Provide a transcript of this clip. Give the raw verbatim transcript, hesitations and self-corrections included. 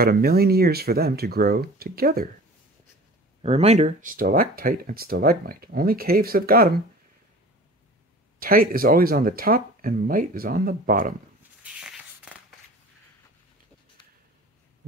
A million years for them to grow together. A reminder, stalactite and stalagmite. Only caves have got 'em. Tite is always on the top and mite is on the bottom.